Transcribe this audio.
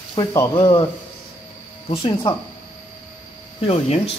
会导致不顺畅，会有延迟。